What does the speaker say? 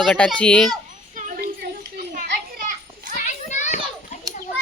गटाची.